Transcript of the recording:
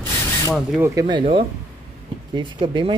O mandril aqui é melhor, que aí fica bem mais